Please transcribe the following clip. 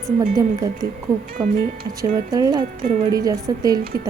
मध्यम करते. खूप कमी आचेवर तळलात तर वडी जास्त तेल पितात.